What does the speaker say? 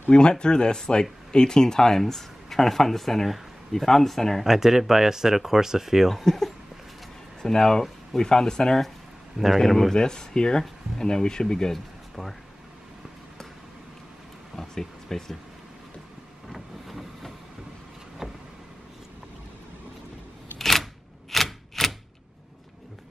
We went through this like 18 times trying to find the center. You found the center. I did it by Assetto Corsa feel. So now we found the center. Now we're going to move this here, and then we should be good. Bar. Oh, see, spacer.